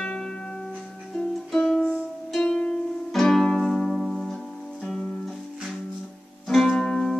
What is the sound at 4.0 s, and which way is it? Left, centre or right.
Music, centre.